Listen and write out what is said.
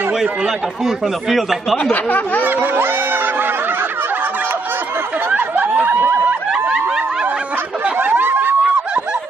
Away for lack of food from the field of thunder.